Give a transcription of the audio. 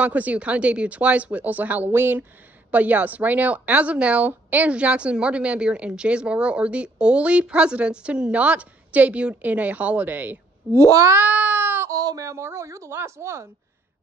Quincy, who kind of debuted twice with also Halloween. But yes, right now, as of now, Andrew Jackson, Martin Van Buren, and James Monroe are the only presidents to not debut in a holiday. Wow! Oh man, Monroe, you're the last one.